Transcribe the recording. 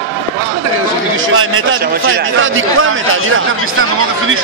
Fai metà di qua e metà di là. Intervistando, mo che finisce.